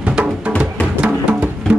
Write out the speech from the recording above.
(no speech)